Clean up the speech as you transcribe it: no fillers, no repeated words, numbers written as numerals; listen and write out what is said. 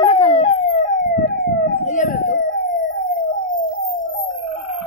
Ahí Alberto.